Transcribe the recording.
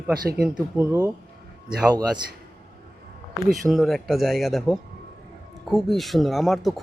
পাশে কিন্তু পুরো ঝাউ গাছ, খুবই সুন্দর একটা জায়গা দেখো, খুবই সুন্দর। আমার তো।